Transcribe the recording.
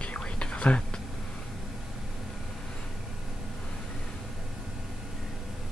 Can't wait for that.